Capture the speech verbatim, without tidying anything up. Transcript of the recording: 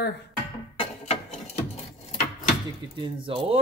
Stick it in the